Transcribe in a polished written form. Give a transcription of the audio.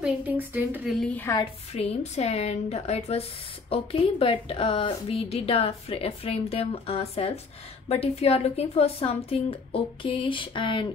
Paintings didn't really had frames and it was okay, but we did frame them ourselves. But if you are looking for something okayish and